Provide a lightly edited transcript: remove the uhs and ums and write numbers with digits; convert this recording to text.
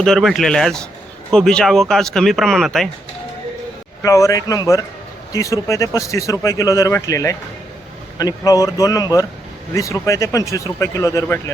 दर भेटलेला आहे आज. कोबीची आवक आज कमी प्रमाणात आहे. फ्लॉवर एक नंबर 30 रुपये ते 35 रुपये किलो दर भेटलेला आहे आणि फ्लॉवर दोन नंबर 20 रुपये ते 25 रुपये किलो दर भेटलेला.